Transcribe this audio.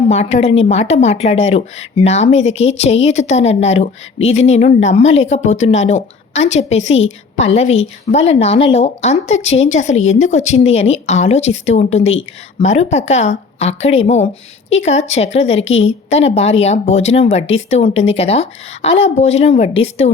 మాట్లాడని మాట మాట్లాడారు, నా మీదకే చెయ్యెత్తుతానన్నారు, ఇది నేను నమ్మలేకపోతున్నాను అని చెప్పేసి పల్లవి వాళ్ళ నాన్నలో అంత చేంజ్ అసలు ఎందుకు వచ్చింది అని ఆలోచిస్తూ ఉంటుంది. మరోపక్క అక్కడేమో ఇక చక్రధర్కి తన భార్య భోజనం వడ్డిస్తూ ఉంటుంది కదా, అలా భోజనం వడ్డిస్తూ.